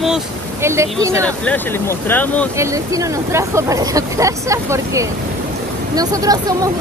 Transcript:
El destino, a la playa, les mostramos. El destino nos trajo para la playa porque nosotros somos